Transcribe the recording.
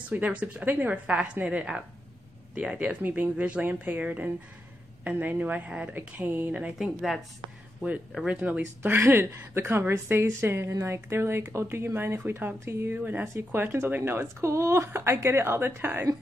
Sweet. They were super. I think they were fascinated at the idea of me being visually impaired, and they knew I had a cane, and I think that's what originally started the conversation. And like, they were like, oh, do you mind if we talk to you and ask you questions? I was like, no, it's cool. I get it all the time.